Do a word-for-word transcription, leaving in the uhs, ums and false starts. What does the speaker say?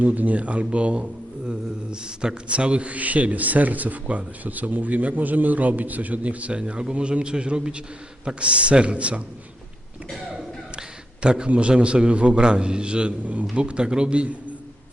Nudnie, albo z tak całych siebie, serce wkładać w to, co mówimy. Jak możemy robić coś od niechcenia, albo możemy coś robić tak z serca. Tak możemy sobie wyobrazić, że Bóg tak robi.